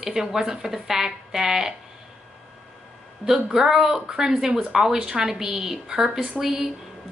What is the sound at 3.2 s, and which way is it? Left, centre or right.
A woman's voice, centre.